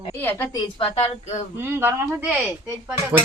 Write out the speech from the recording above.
এই একটা তেজপাতার গরম মশলা দে, তেজপাতা।